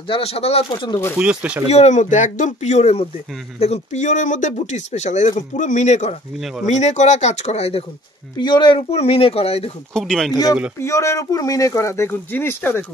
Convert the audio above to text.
যারা সাদা লাল পছন্দ করে, পুজো স্পেশাল। পিওরের মধ্যে, একদম পিওরের মধ্যে। দেখুন পিওরের মধ্যে বুটি স্পেশাল। এই দেখুন পুরো মিনে করা, মিনে করা কাজ করা। এই দেখুন পিওরের উপর মিনে করা। এই দেখুন খুব ডিমান্ড থাকে এগুলো। পিওরের উপর মিনে করা। দেখুন জিনিসটা দেখুন।